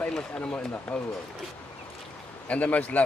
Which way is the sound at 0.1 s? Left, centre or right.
Centre.